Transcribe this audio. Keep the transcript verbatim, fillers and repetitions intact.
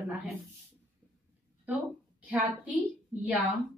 है। तो ख्याति या।